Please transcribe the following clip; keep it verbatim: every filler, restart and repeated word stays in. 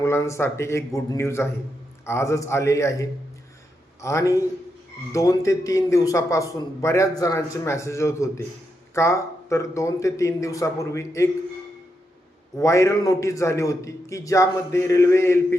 मुलांसाठी एक good news आहे, आजच आलेली आहे आणि दोन ते तीन दिवसापासून बऱ्याच जणांचे मॅसेज होत होते. का तर दोन ते तीन दिवसापूर्वी एक व्हायरल नोटीस झाली होती की ज्यामध्ये railway L P.